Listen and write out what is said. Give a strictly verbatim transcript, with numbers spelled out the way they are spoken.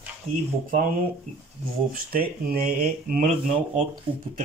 И буквално въобще не е мръднал от употреба.